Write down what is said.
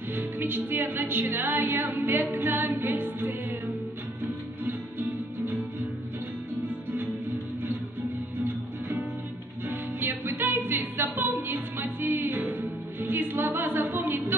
К мечте начинаем бег на месте. Не пытайтесь запомнить мотив и слова запомнить.